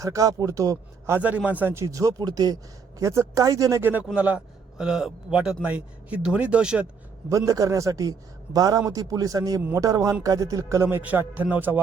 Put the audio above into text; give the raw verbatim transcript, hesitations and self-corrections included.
थरकाप उडतो, आजारी माणसांची झोप उडते. याचं काही देणं घेणं कुणाला अ, वाटत नाही. ही ध्वनी दहशत बंद करण्यासाठी बारामती पोलिसांनी मोटार वाहन कायद्यातील कलम एकशे अठ्ठ्याण्णवचा.